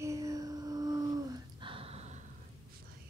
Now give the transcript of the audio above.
You.